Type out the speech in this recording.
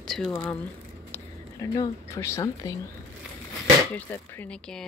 To, I don't know, for something. Here's that print again.